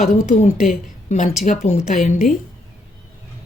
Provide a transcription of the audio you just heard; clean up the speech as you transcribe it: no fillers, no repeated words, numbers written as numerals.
కదుముతూ ఉంటే మంచిగా పొంగుతాయండి.